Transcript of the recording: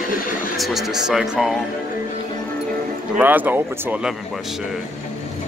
Twisted Cyclone. The rides don't open till 11, but shit.